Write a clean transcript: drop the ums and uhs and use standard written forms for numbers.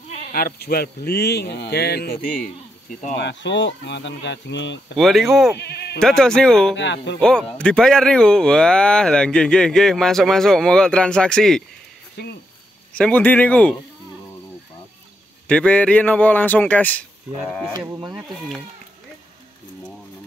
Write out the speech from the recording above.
Arep jual beli gen dadi sito. Masuk ngoten kajenge. Wah, niku dados niku. Oh, dibayar niku. Wah, lah nggih, masuk masuk, monggo transaksi. Sing Sing pundi niku? DP riyen apa langsung cash? Biar 1500 ini.